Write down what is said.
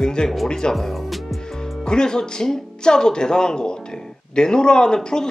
굉장히 어리잖아요. 그래서 진짜 더 대단한 것 같아. 내노라 하는.